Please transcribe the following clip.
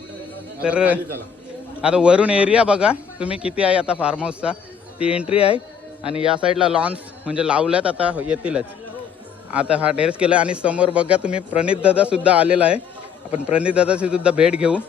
तर आता वरून एरिया बघा तुम्ही किती आहे आता फार्म हाऊसचा. ती एंट्री आहे आणि या साईडला लॉन्स म्हणजे लावल्यात, आता येतीलच. आता हा टेरेस केला आणि समोर बघा तुम्ही, प्रणित दादा सुद्धा आलेला आहे. आपण प्रणित दादाची सुद्धा भेट घेऊ.